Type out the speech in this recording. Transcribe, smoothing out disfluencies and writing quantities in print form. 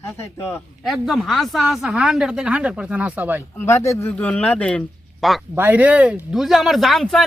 হাসাই তো? একদম হাসা হাসা, 100 থেকে 100% হাসা ভাই। বাদে দুধ না দেন। বাইরে দুজে আমার জান চাই।